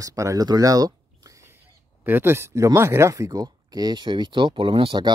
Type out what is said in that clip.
Para el otro lado. Pero esto es lo más gráfico que yo he visto, por lo menos acá.